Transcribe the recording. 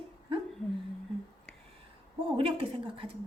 응? 뭐 어렵게 생각하지 마.